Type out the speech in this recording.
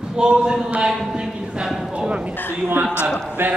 Closing the leg and thinking stepping forward. So you want a better.